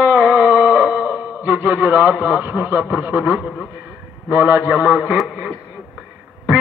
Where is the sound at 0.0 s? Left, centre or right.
Right.